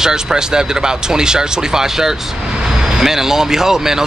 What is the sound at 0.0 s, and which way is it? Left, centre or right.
Speech, centre.